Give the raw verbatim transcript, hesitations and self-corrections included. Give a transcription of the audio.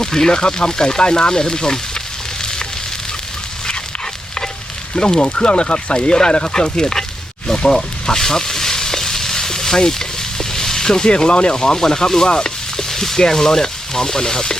ถึงนะครับทำไก่ใต้น้ำเนี่ยท่านผู้ชม ไม่ต้องห่วงเครื่องนะครับ ใส่เยอะๆได้นะครับ เครื่องเทศเราก็ผัดครับ ให้ เครื่องเทศของเราเนี่ยหอมก่อนนะครับ หรือว่าพริกแกงของเราเนี่ยหอมก่อนนะครับ